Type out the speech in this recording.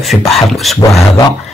في بحر الأسبوع هذا.